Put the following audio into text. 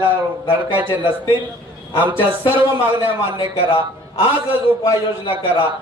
धडकायचे नसतील, आमच्या सर्व मागण्या मान्य करा, आजच उपाययोजना करा.